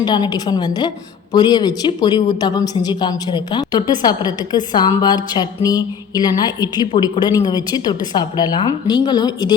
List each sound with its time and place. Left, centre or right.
0.0 s a woman's voice: centre